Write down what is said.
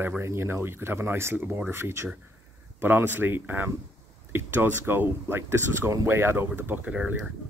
In, you know, you could have a nice little water feature. But honestly, it does go, like this was going way out over the bucket earlier.